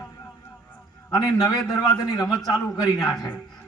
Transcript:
અને નવે દરવાજાની રમત ચાલુ કરી નાખે.